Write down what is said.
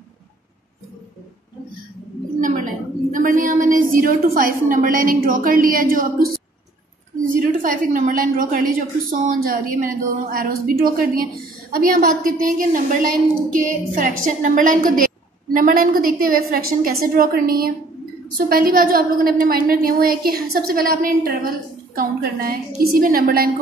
Number line यहाँ मैंने 0 to 5 number line एक ड्रॉ कर लिया है, जो up to 0 to 5 एक number line draw कर ली जो up to so on जा रही है। मैंने दोनों एरोज भी ड्रॉ कर दिए हैं। अब यहाँ बात करते हैं कि नंबर लाइन के fraction, number line को देखते हुए फ्रैक्शन कैसे ड्रॉ करनी है। सो पहली बात जो आप लोगों ने अपने माइंड में रखनी है वो है कि सबसे पहले आपने इंटरवल काउंट करना है किसी भी नंबर लाइन को।